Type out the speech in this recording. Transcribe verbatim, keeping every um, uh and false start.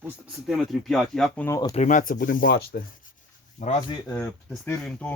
Сантиметрів п'ять. Як воно прийметься, будемо бачити. Наразі е, тестуємо ту.